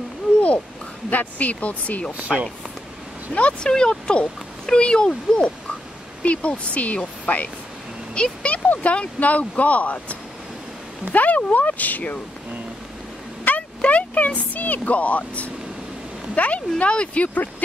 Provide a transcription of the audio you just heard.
Walk that people see your faith. Not through your talk, through your walk, people see your faith. If people don't know God, they watch you. And they can see God. They know if you pretend.